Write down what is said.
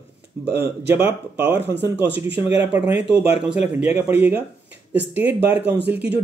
जब आप power function constitution वगैरह पढ़ रहे हैं तो bar council of India का पढ़िएगा। State bar council की जो